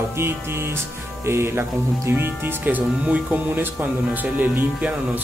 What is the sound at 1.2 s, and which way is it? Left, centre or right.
Speech, right.